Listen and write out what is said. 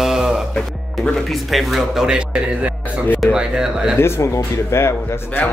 Rip a piece of paper up, throw that shit in his ass, something like that. Like this one gonna be the bad one. That's the bad.